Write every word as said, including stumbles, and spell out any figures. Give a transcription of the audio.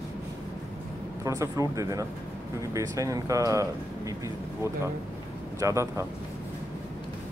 थोड़ा सा फ्लूइड दे देना क्योंकि बेसलाइन इनका बीपी वो था, ज़्यादा था।